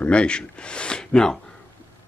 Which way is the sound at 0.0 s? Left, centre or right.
Left.